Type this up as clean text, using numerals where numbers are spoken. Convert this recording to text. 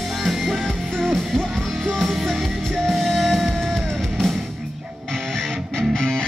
(no speech)